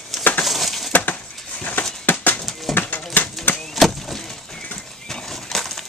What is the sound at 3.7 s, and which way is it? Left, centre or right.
Vehicle, centre.